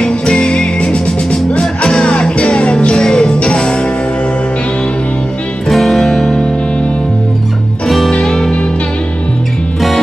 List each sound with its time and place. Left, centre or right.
0.0 s music: centre
5.7 s music: centre
8.1 s music: centre